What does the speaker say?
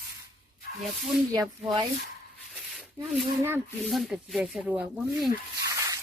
เหยียบฝุ่นเหยียบฝอย ย่ามอยู่ย่ามกินเพิ่นก็สิได้สะดวกบ่มี